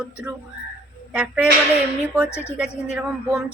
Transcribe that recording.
শত্রু একটাই বলে এমনি করছে ঠিক আছে, কিন্তু এরকম বোম।